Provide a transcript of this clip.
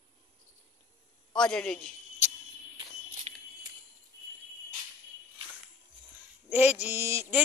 आजा Daisy. Daisy.